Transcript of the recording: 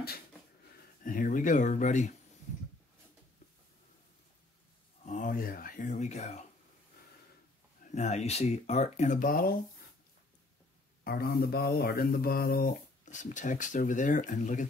And here we go, everybody. Oh yeah, here we go. Now you see art in a bottle, art on the bottle, art in the bottle, some text over there, and look at